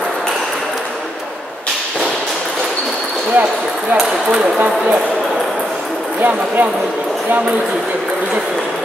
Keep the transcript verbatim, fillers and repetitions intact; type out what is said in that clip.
Тряпки, тряпки, Коля, там тряпки. Прямо, прямо иди, прямо иди. Иди.